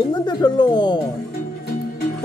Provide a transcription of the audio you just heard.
없는데 별로.